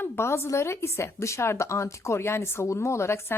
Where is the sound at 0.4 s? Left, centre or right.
Left.